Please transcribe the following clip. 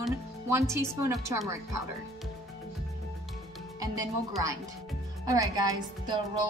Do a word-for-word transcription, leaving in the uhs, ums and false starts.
One teaspoon of turmeric powder. And then we'll grind. All right guys, the roll.